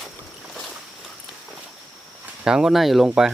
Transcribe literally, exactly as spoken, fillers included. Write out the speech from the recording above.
ช้างก็น่าจะลงไป